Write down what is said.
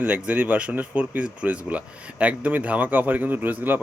Luxury ভার্সনের 4 piece ড্রেসগুলো একদমই ধামাকা অফারে কিন্তু ড্রেসগুলো।